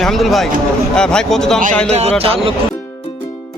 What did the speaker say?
হামদুল ভাই, ভাই কত দাম চাইলো এই জোড়াটা? 4 লক্ষ।